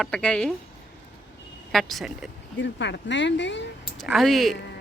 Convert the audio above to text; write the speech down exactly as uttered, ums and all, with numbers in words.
పొట్టకాయ cuts అండి. దీనికి పడుతున్నాయండి. అవి.